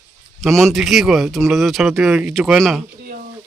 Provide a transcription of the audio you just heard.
না, মন্ত্রী কি কয়? তোমরা তো ছাড়া তো কিছু কয় না।